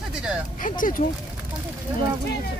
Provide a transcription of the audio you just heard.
드려요. 한 채 줘. 이거하고 이거.